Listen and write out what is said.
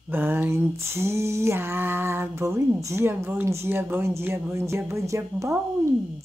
Bom dia, bom dia, bom dia, bom dia, bom dia, bom dia, bom.